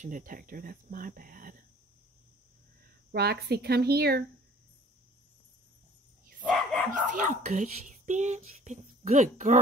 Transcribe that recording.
Detector. That's my bad. Roxy, come here. You see how good she's been? She's been good girl.